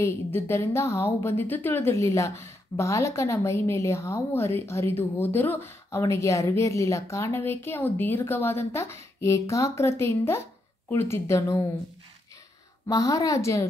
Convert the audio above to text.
ಇದ್ದುದರಿಂದ ಹಾವು ಬಂದಿದ್ದು ತಿಳಿದಿರಲಿಲ್ಲ. ಬಾಲಕನ ಮೈ ಮೇಲೆ ಹಾವು ಹರಿದು ಹೋದರೂ ಅವನಿಗೆ ಅರಿವೇ ಇರಲಿಲ್ಲ. ಕಾರಣವೇಕೆ? ಅವನು ದೀರ್ಘವಾದಂಥ ಏಕಾಗ್ರತೆಯಿಂದ ಕುಳಿತಿದ್ದನು. ಮಹಾರಾಜ.